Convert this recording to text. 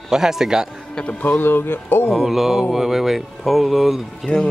What has it got? Got the polo again. Oh, polo, wait, wait, wait. Polo, yellow.